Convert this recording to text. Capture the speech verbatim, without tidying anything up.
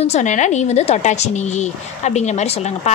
சொன்னேன்னா நீ வந்து தொட்டாச்சி நீ அப்படிங்கிற மாதிரி சொல்கிறாங்க.